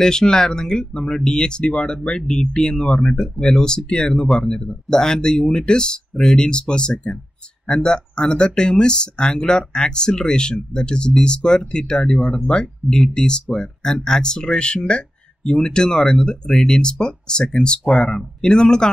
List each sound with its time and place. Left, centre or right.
0.0 s speech: centre